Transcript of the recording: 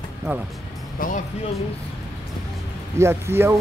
Olha lá. Tá uma fila luz. E aqui é o